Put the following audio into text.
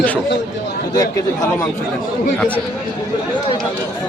শুধু 1 কেজি ভালো মাংস দেন। আচ্ছা।